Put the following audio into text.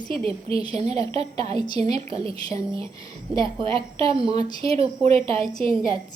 দেব ক্রিয়েশনের একটা টাই চেনের কালেকশান নিয়ে। দেখো, একটা মাছের ওপরে টাই চেন যাচ্ছে।